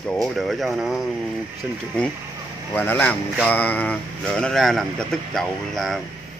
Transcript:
Chỗ để cho nó sinh trưởng và nó làm cho rễ nó ra, làm cho tức chậu là.